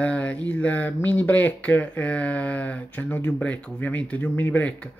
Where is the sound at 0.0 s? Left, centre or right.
Centre.